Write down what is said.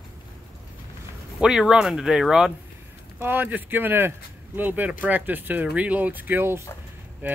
What are you running today, Rod? Oh, I'm just giving a little bit of practice to the reload skills.